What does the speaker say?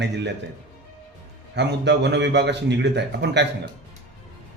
जिल्ह्याचा आहे. हा मुद्दा वन विभागाशी निगडीत आहे. आपण काय सांगाल?